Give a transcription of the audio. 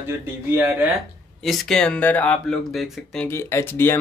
जो DVR है इसके अंदर आप लोग देख सकते हैं कि HDMI।